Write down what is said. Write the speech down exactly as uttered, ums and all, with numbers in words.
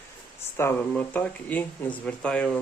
Ставимо так і не звертаємо.